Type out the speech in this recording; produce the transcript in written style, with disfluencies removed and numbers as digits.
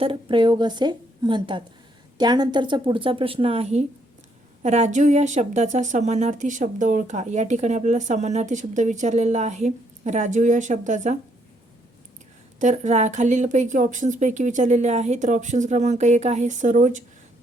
तर प्रयोग असे म्हणतात. त्यानंतरचा पुढचा प्रश्न आहे, राजीव या शब्दाचा समानार्थी शब्द ओळखा. या ठिकाणी आपल्याला समानार्थी शब्द विचारलेला आहे राजीव या शब्दाचा. तर खालीलपैकी ऑप्शन्सपैकी विचारलेले आहे. तर ऑप्शन्स क्रमांक 1 आहे सरोज.